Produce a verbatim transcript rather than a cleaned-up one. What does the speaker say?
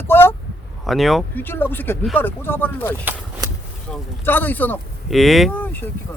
거야? 아니요. 뒤질라고 새끼야. 눈가에 꽂아버릴라 이씨. 짜져 있어 너. 예. 아, 이 새끼가.